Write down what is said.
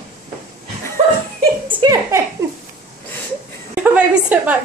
What are you doing? Go babysit my